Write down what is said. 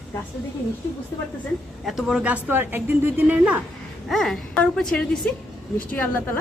গাছটা দেখে নিশ্চয়ই বুঝতে পারতেছেন, এত বড় গাছ তো আর একদিন দুই দিনের না। হ্যাঁ, তার উপরে ছেড়ে দিছি, নিশ্চয়ই আল্লাহ তাআলা।